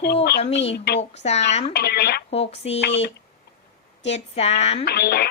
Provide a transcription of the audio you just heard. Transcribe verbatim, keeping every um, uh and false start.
คู่ก็มีหกสาม หกสี่ เจ็ดสาม